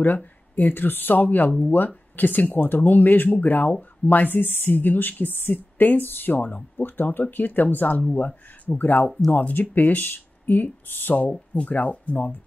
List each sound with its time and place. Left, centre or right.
0.0 s speech: left
11.5 s speech: left